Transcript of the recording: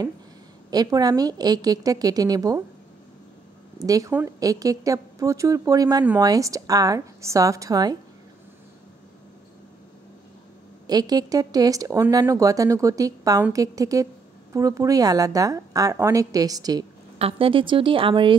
এরপর আমি এই কেকটা কেটে নেব। দেখুন, এই কেকটা প্রচুর পরিমাণ ময়েস্ট আর সফট হয়। এই কেকটার টেস্ট অন্যান্য গতানুগতিক পাউন্ড কেক থেকে পুরোপুরি আলাদা আর অনেক টেস্টি। আপনাদের যদি আমার এই